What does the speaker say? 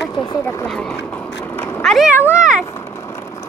Okey, saya dah perlahan. Adik, awas!